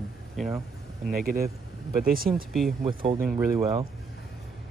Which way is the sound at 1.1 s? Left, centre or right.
Right.